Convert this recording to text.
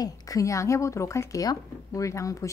그냥 해보도록 할게요. 물 양.